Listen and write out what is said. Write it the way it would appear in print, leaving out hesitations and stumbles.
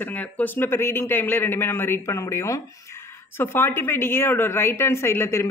Question paper reading டைம்லேயே ரெண்டுமே நம்ம ரீட் பண்ண முடியும். ஸோ 45 டிகிரி அவரோட ரைட் ஹேண்ட் சைடில் திரும்பி.